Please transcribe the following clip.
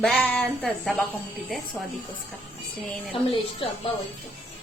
ಬ್ಯಾ ಅಂತ ದಬಾಕೊಂಡ್ಬಿಟ್ಟಿದ್ದೆ. ಸೊ ಅದಕ್ಕೋಸ್ಕರ ಅಷ್ಟೇ, ಏನಿಲ್ಲ. ಆಮೇಲೆ ಎಷ್ಟು ಹಬ್ಬ ಹೋಯ್ತು.